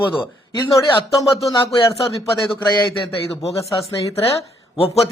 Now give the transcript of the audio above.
ಇಲ್ಲಿ ನೋಡಿ, 19-4-2025 ಕ್ರಯ ಐತೆ ಅಂತ. ಇದು ಬೋಗಸ ಸ್ನೇಹಿತರೆ? ಒಪ್ಕೋತೀರಾ?